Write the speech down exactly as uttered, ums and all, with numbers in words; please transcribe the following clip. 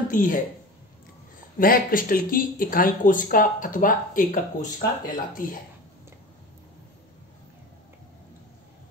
बनती है वह क्रिस्टल की इकाई कोशिका अथवा एकक कोशिका कहलाती है।